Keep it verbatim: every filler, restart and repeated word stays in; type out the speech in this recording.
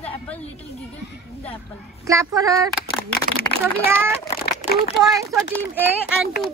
The apple, little giggle picking the apple. Clap for her. So we have two points for team A and two.